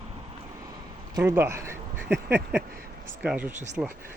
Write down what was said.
Труда. Скажу число.